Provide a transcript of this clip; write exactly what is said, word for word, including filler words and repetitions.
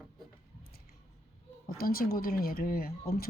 어떤 친구들은 얘를 엄청